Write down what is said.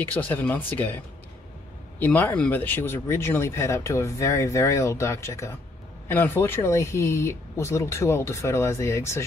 6 or 7 months ago. You might remember that she was originally paired up to a very, very old dark chequer, and unfortunately he was a little too old to fertilize the eggs, so